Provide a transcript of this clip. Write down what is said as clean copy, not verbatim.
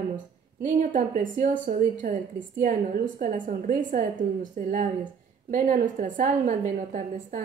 Niño tan precioso, dicha del cristiano, luzca la sonrisa de tus dulces labios. Ven a nuestras almas, ven no tardes tanto.